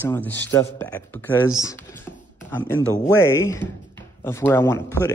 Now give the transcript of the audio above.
Some of this stuff back because I'm in the way of where I want to put it.